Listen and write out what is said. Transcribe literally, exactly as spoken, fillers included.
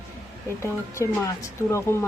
এটা হচ্ছে মাছ, দু রকম।